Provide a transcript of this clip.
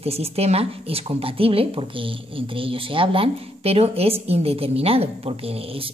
Este sistema es compatible porque entre ellos se hablan, pero es indeterminado porque es